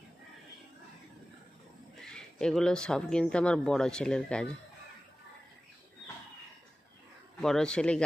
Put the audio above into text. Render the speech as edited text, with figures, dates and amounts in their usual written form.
এগুলো সব কিন্তু আমার বড় ছেলের কাজ। বড় ছেলে।